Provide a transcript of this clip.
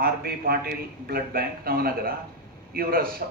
RB Patil blood bank, Navanagar ಇವರ.